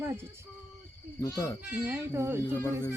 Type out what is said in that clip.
Prowadzić. No tak. Nie? I to, to Nie za bardzo jest.